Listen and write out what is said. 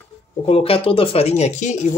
Vou colocar toda a farinha aqui e vou